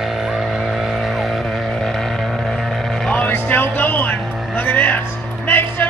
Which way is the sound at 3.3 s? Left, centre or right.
Left.